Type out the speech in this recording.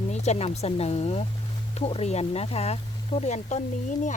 นี้จะนำเสนอทุเรียนนะคะ ทุเรียนต้นนี้เนี่ย